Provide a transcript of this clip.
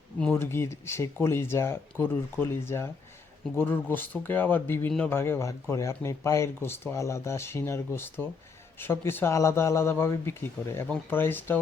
মুরগির সেই কলিজা, গরুর কলিজা, গরুর গোস্তকে আবার বিভিন্ন ভাগে ভাগ করে। আপনি পায়ের গোস্ত আলাদা, সিনার গোস্ত, সব কিছু আলাদা আলাদাভাবে বিক্রি করে এবং প্রাইসটাও।